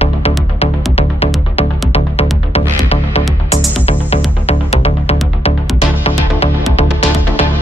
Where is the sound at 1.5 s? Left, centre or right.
Centre.